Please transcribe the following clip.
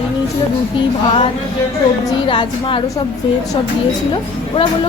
নিয়েছিল রুটি, ভাত, সবজি, রাজমা, আরও সব ভেজ সব দিয়েছিল। ওরা বললো।